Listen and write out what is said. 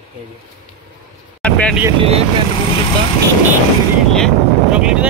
Pant घेतलेली आहे, pant बघू शकता, घेतली आहे. चॉकलेट.